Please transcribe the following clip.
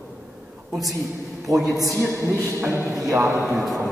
Und sie projiziert nicht ein Idealbild vom